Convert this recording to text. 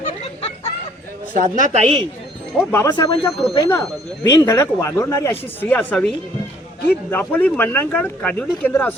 साधनाताई हो बाबासाहेबांच्या कृपेनं बिनधडक वागवणारी अशी स्त्री असावी की दापोली मंडणगड कादिवली केंद्र असो.